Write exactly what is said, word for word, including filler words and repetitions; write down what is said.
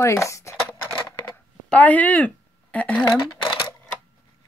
Voiced. By who? Ahem.